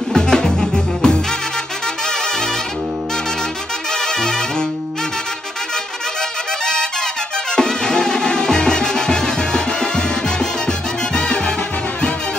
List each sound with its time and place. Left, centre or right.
0.1 s music: centre
4.2 s music: centre
6.6 s music: centre